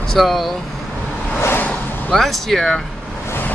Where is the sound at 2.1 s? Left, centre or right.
Centre.